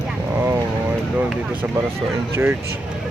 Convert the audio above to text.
Wow, mga idol, dito sa Barasoain Church.